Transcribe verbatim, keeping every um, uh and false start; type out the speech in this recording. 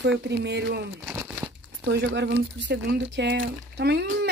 Foi o primeiro estojo, agora vamos pro segundo, que é tamanho.